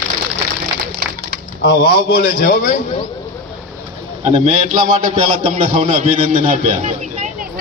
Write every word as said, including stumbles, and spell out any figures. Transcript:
આ વાવ બોલે છે હો ભાઈ. અને મેં એટલા માટે પહેલા તમને સૌને અભિનંદન આપ્યા.